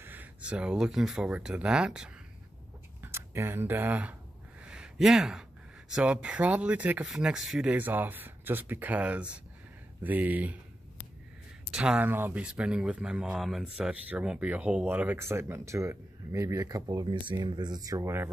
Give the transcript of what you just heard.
So looking forward to that. And yeah, so I'll probably take a next few days off just because the time I'll be spending with my mom and such, there won't be a whole lot of excitement to it. Maybe a couple of museum visits.